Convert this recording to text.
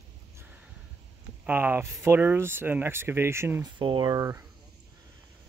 Footers and excavation for